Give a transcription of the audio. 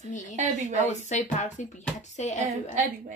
Me. Everywhere. That was so embarrassing, but you had to say it everywhere. Anyway.